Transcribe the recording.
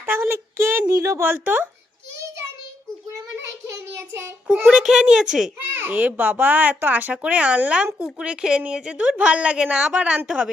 তাহলে কে নিল বলতো? কি জানি, কুকুরে মনে হয় খেয়ে নিয়েছে। কুকুরে খেয়ে নিয়েছে? এ বাবা, এত আশা করে আনলাম, কুকুরে খেয়ে নিয়েছে। দুধ ভাল লাগে না, আবার আনতে হবে।